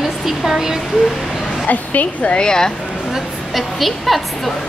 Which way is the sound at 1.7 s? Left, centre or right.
Left.